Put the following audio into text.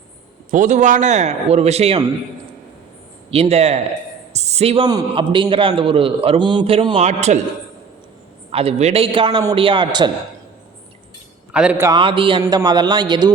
பொதுவான ஒரு விஷயம், இந்த சிவம் அப்படிங்கிற அந்த ஒரு அரும்பெரும் ஆற்றல், அது விடை காண முடியாத ஆற்றல். அதற்கு ஆதி அந்தம் அதெல்லாம்.